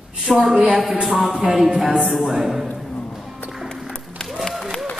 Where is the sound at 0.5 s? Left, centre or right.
Centre.